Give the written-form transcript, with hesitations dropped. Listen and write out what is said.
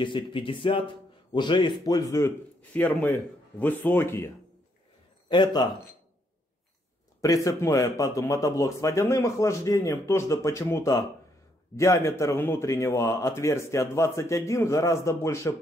1050 уже используют фермы высокие. Это прицепное под мотоблок с водяным охлаждением. Тоже почему-то диаметр внутреннего отверстия 21, гораздо больше.